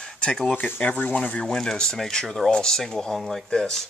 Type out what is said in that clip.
Take a look at every one of your windows to make sure they're all single hung like this.